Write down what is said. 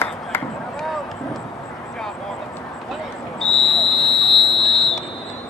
Good job, Marlon.